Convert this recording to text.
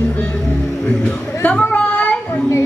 Samurai.